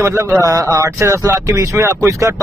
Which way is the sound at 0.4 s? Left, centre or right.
Right.